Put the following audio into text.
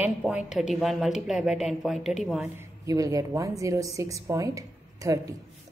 10.31 multiplied by 10.31, you will get 106.30.